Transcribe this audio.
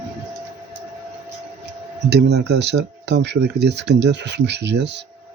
Demin arkadaşlar tam şuradaki vidayı sıkınca susmuştu cihaz.